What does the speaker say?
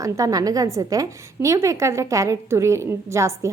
ಅಂತ ನನಗನ್ಸುತ್ತೆ. ನೀವು ಬೇಕಾದರೆ ಕ್ಯಾರೆಟ್ ತುರಿ ಜಾಸ್ತಿ.